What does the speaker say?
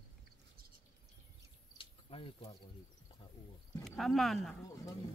Ai tuar ko hi kha u. Hamana.